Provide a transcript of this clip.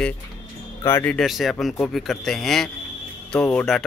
Card reader से अपन copy करते हैं तो वो डाटा।